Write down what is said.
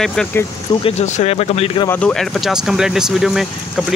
करके 2K subscriber complete करवा दो and 50 complete इस वीडियो में कंप्लीट।